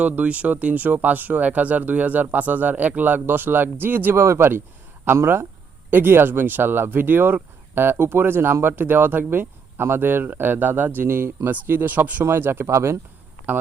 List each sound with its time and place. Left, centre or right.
0.0 s speech: right
4.1 s speech: right
11.0 s speech: right
12.2 s speech: right
13.5 s speech: right